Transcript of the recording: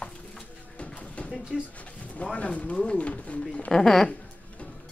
They just want to move and be free.